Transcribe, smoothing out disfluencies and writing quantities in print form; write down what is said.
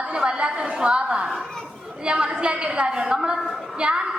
അതിന് വല്ലാത്തൊരു സ്വാദാണ്. ഇത് ഞാൻ മനസ്സിലാക്കിയ ഒരു കാര്യമാണ്. ഞാൻ.